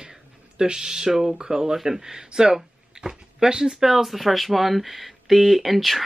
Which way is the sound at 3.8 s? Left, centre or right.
Centre.